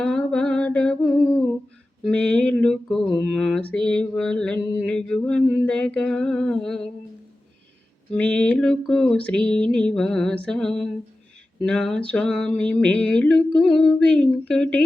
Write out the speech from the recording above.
వాడవు మేలుకో మా సేవలన్నయు అందగా. మేలుకో శ్రీనివాస నా స్వామి మేలుకో వెంకటే.